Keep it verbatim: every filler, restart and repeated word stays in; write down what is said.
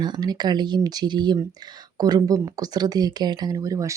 അങ്ങനെ കളിയും ചിരിയും കുറുമ്പും കുസൃതിയൊക്കെ ആയിട്ട് അങ്ങനെ ഒരു വർഷം.